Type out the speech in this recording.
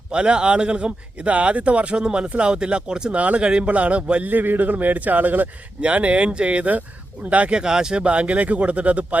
പല ആളുകൾക്കും ഇത് ആദ്യത്തെ വർഷമൊന്നും മനസ്സിലാവത്തില്ല. കുറച്ച് നാൾ കഴിയുമ്പോഴാണ് വലിയ വീടുകൾ മേടിച്ച ആളുകൾ ഞാൻ ഏൺ ചെയ്ത് ഉണ്ടാക്കിയ കാശ് ബാങ്കിലേക്ക് കൊടുത്തിട്ട് അത്.